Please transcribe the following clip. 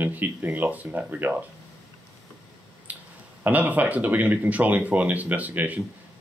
And heat being lost in that regard. Another factor that we're going to be controlling for in this investigation